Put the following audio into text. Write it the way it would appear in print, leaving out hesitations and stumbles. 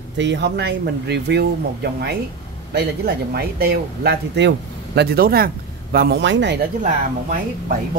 Thì hôm nay mình review một dòng máy. Đây là chính là dòng máy Dell Latitude ha. Và mẫu máy này đó chính là mẫu máy.